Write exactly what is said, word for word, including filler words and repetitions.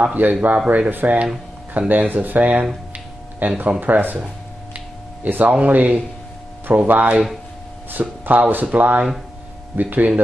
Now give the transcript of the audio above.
Your evaporator fan, condenser fan, and compressor. It's only provide power supply between the.